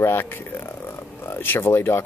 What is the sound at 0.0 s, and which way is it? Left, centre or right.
Speech, left.